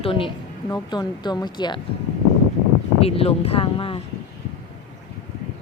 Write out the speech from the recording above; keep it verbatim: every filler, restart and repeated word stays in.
ตัวนี้ นกตัวตัวเมื่อกี้ บินหลงทางมา